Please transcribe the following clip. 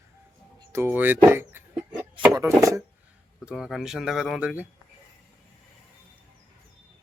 তো এতে শর্ট হচ্ছে। তো তোমার কন্ডিশন দেখা তোমাদেরকে।